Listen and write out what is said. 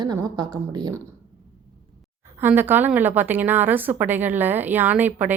நம்ம பார்க்க முடியும். அந்த காலங்களில் பார்த்திங்கன்னா அரசு படைகளில் யானைப்படை,